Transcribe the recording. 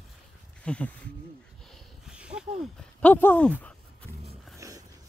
뽀뽀.